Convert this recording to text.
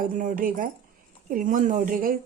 ನೋಡ್ರಿ. ಈಗ ಇಲ್ಲಿ ಮುಂದೆ ನೋಡ್ರಿ, ಈಗ.